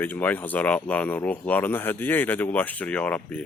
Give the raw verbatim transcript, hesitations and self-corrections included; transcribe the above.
Ecmaîn hazaratlarını, ruhlarını hediye eyledi ulaştır ya Rabbi.